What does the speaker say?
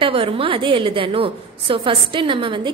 வருமோ அது எழுதணும். ஸோ ஃபர்ஸ்ட் நம்ம வந்து